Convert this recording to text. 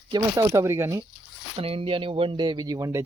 જેમાં સાઉથ આફ્રિકાની અને ઇન્ડિયાની વન ડે, બીજી વન ડે.